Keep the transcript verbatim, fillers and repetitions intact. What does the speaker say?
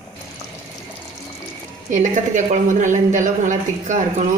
எண்ணெய் கத்திரிக்காய் குழம்பு வந்து நல்லா இந்த அளவுக்கு நல்லா திக்காக இருக்கணும்.